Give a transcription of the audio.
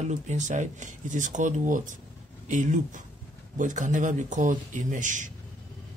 Loop inside, it is called what? A loop, but it can never be called a mesh.